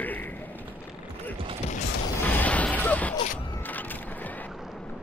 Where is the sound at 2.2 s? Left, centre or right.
Left.